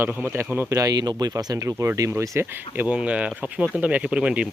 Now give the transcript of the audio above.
রহমতে এখনও প্রায় 90%-এর উপর ডিম রয়েছে এবং সবসময় কিন্তু আমি একই পরিমাণ ডিম।